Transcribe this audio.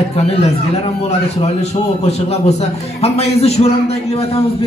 Aytgani lazgilar ham bo'ladi, chiroyli shou qo'shiqlar bo'lsa, hammangizni sho'ramda taklif etamiz.